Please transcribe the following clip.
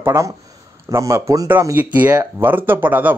படம் நம்ம பொன்ராம் இயக்கிய வருத்தப்படாத.